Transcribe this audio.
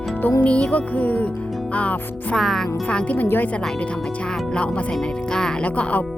ตรงนี้ก็คือ ฟางที่มันย่อยสลายโดยธรรมชาติ เราเอามาใส่ในตะกร้า แล้วก็เอา